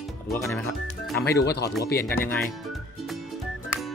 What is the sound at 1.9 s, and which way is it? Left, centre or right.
Speech, centre.